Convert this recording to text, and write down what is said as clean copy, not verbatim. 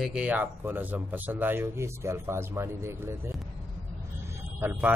है कि आपको नज़म पसंद आई होगी। इसके अल्फाज मानी देख लेते हैं। अल्फाज।